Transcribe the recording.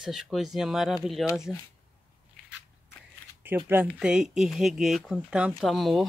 Essas coisinhas maravilhosas que eu plantei e reguei com tanto amor.